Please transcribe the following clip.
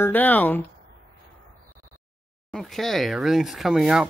Her down. Okay, everything's coming out.